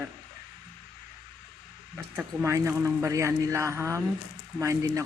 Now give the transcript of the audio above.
Basta kumain ako ng biryani laham. Kumain din ako.